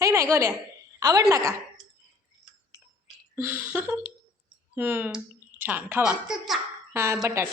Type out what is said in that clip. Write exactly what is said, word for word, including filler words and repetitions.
काही नाही गोल्या, आवडला का? हम्म, छान खावा. हा, बटाटा.